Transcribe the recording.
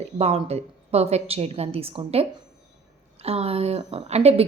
బాగుంటుంది perfect shade కానీ తీసుకుంటే. అంటే.